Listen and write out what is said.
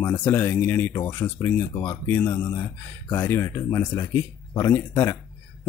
മനസ്സിലായി എങ്ങനെയാണ് ഈ ടോർഷൻ സ്പ്രിങ് ഒക്കെ വർക്ക് ചെയ്യുന്നതെന്ന് കാര്യമായിട്ട് മനസ്സിലാക്കി പറഞ്ഞ് തരാം.